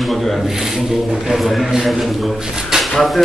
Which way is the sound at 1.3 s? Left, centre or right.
Centre.